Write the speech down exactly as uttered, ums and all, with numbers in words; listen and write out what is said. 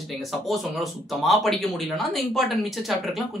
நீங்க சப்போஸ் உங்களால சுத்தமா படிக்க முடியலன்னா அந்த இம்பார்ட்டன்ட் மிச்ச சாப்டருக்குலாம்.